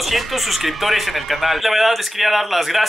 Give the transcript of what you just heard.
200 suscriptores en el canal. La verdad les quería dar las gracias.